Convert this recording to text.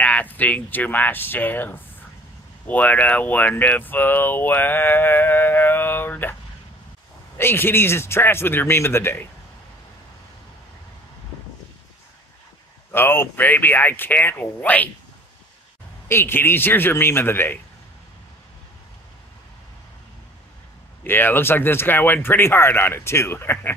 I think to myself, what a wonderful world. Hey, kiddies, it's Trash with your meme of the day. Oh, baby, I can't wait. Hey, kiddies, here's your meme of the day. Yeah, looks like this guy went pretty hard on it, too.